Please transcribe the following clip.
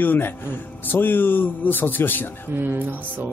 いうね、そういう卒業式なんだよ。うん、あ、そう。